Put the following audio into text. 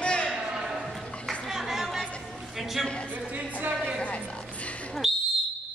And 2. 15 seconds.